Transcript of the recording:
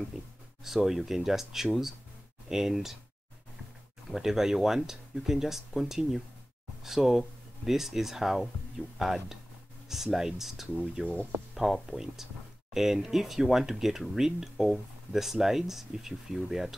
So you can just choose and whatever you want, you can just continue. So this is how you add slides to your PowerPoint. And if you want to get rid of the slides, if you feel they are